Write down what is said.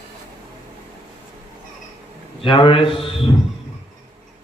ज्यावेळेस.